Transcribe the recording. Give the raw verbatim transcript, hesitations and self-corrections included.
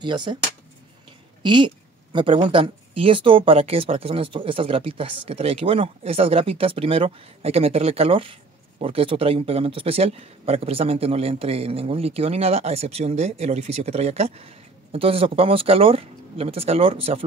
Y hace. Y me preguntan, ¿y esto para qué es? ¿Para qué son esto, estas grapitas que trae aquí? Bueno, estas grapitas primero hay que meterle calor, porque esto trae un pegamento especial para que precisamente no le entre ningún líquido ni nada, a excepción del orificio que trae acá. Entonces ocupamos calor, le metes calor, se afloja.